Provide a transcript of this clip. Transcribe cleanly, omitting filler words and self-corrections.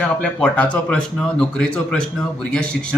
आपल्या पोटाचो प्रश्न, नोकरेचो प्रश्न, भुरग्यां शिक्षण.